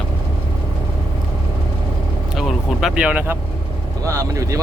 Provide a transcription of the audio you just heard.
แล้วขุดแป๊บเดียวนะครับ แต่ว่ามันอยู่ที่ว่า